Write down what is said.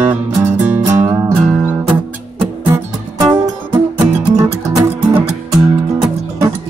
(no speech)